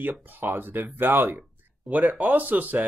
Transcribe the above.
A positive value. What it also says